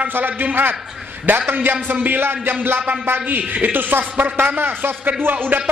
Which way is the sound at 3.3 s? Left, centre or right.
Right.